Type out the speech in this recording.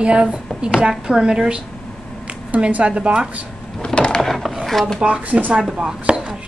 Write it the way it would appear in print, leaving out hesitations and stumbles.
We have the exact perimeters from inside the box. Well, the box inside the box.